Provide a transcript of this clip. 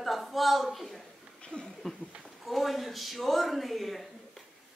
Катафалке. Кони черные.